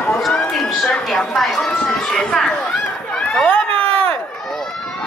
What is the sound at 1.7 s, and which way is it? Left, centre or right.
Run, centre.